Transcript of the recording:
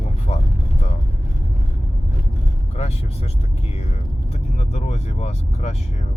Фар. Тобто краще все ж таки, тоді на дорозі вас краще.